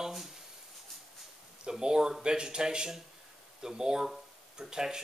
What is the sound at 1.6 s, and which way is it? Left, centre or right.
Speech, centre.